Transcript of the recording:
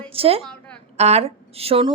হচ্ছে। আর সোনু।